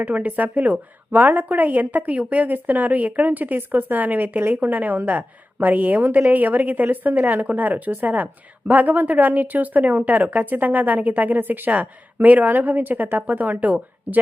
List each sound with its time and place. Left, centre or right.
0.0 s a woman's voice: right